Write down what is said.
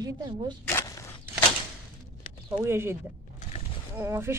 جدا. بص قوية جدا ومفيش.